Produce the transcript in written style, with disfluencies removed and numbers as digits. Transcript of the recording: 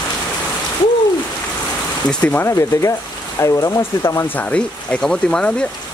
Geus di mana bieu teh ga? Ayo urang mah di Taman Sari. Ayo kamu di mana bieu?